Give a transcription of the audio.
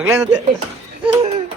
Glen.